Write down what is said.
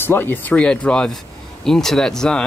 Slot your 3.8 drive into that zone.